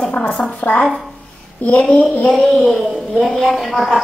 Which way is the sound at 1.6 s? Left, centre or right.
Left.